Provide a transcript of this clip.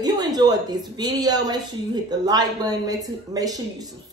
If you enjoyed this video, make sure you hit the like button. Make sure you subscribe.